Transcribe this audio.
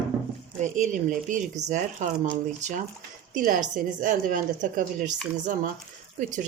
Ve elimle bir güzel harmanlayacağım. Dilerseniz eldiven de takabilirsiniz ama bu tür